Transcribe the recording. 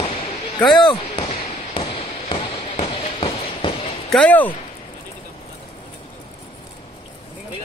Kayo. Kayo.